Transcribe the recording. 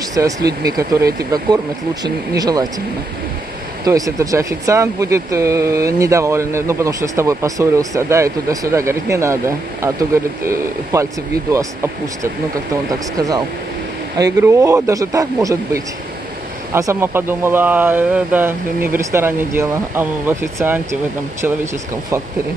С людьми, которые тебя кормят, лучше нежелательно. То есть этот же официант будет недоволен, ну, потому что с тобой поссорился, да, и туда-сюда, говорит, не надо. А то, говорит, пальцы в еду опустят, ну, как-то он так сказал. А я говорю, о, даже так может быть. А сама подумала, да, не в ресторане дело, а в официанте, в этом человеческом факторе.